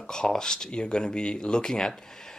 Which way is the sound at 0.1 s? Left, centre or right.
Centre.